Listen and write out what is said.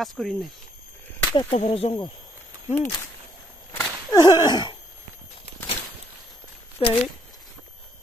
কাজ করি নাই, এত বড় জঙ্গল। তাই।